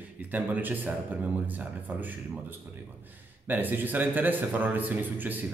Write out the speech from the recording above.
Il tempo necessario per memorizzarlo e farlo uscire in modo scorrevole. Bene, se ci sarà interesse farò lezioni successive.